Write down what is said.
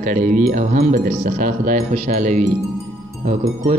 کړی وي او هم به درڅخه خدای خوشحاله وي. او که کور.